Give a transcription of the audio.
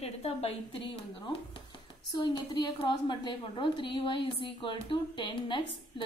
எடுத்தால் பை 3 வந்துடும். ஸோ இங்கே 3 கிராஸ் மல்டிப்ளை பண்ணுறோம். 3y is equal to 10x.